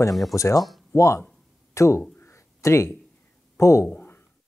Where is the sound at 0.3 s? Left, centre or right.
Left.